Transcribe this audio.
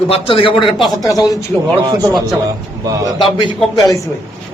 বাচ্চা দেখে পরে 5,000 টাকা উচিত ছিল, অনেক সুন্দর বাচ্চা ভাই। দাম বেশি কম দেওয়া ভাই।